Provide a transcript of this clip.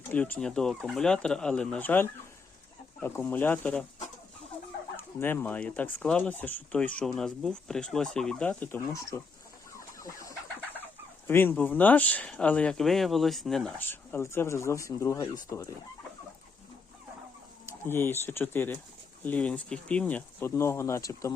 Підключення до акумулятора, але, на жаль, акумулятора немає. Так склалося, що той, що у нас був, прийшлося віддати, тому що він був наш, але, як виявилось, не наш. Але це вже зовсім друга історія. Є ще чотири лівенських півня, одного начебто.